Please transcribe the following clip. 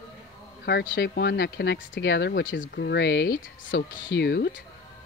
Heart-shaped one that connects together, which is great. So cute.